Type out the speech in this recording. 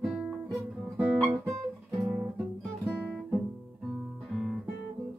(no speech)